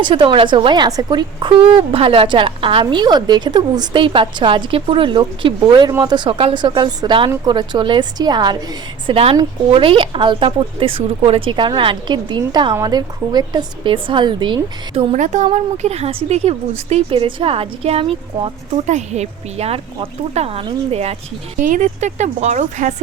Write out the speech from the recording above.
আছো তোমরা সবাই? আশা করি খুব ভালো আছো। আর আমিও দেখে তো বুঝতেই পারছো আজকে পুরো লক্ষ্মী বউয়ের মতো সকাল সকাল স্নান করে চলে এসেছি। আর স্নান করেই আলতা পরতে শুরু করেছি, কারণ আজকের দিনটা আমাদের খুব একটা স্পেশাল দিন। তোমরা তো আমার মুখের হাসি দেখে বুঝতেই পেরেছো আজকে আমি কতটা হ্যাপি আর কতটা আনন্দে আছি। মেয়েদের তো একটা বড় ফ্যাশন।